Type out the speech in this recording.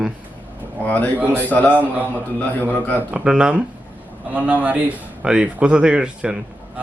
ওয়ালাইকুম আসসালাম রহমতুল্লাহি ওয়া বারাকাতুহু। আপনার নাম? আমার নাম আরিফ। আরিফ, কোথা থেকে এসেছেন?